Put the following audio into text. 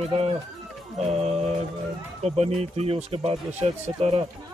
14 को बनी थी, उसके बाद शायद 17।